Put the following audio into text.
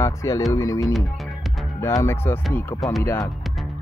See a little winnie winnie. Dog makes us sneak up on me, dog.